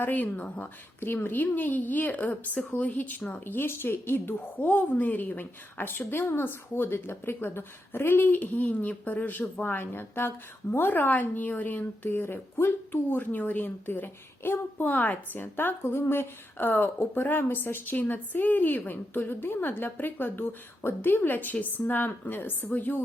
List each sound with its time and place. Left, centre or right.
0.0 s a woman's voice: left